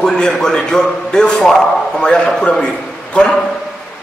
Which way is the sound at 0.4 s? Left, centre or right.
Centre.